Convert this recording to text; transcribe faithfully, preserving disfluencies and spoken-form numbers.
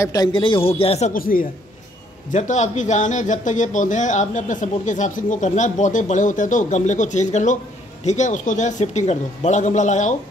Time के लिए ये हो गया, ऐसा कुछ नहीं है। जब तक आपकी जान है, जब तक ये पौधे हैं, आपने अपने सपोर्ट के हिसाब से इनको करना है। पौधे बड़े होते हैं तो गमले को चेंज कर लो, ठीक है, उसको जो है शिफ्टिंग कर दो, बड़ा गमला लाया हो।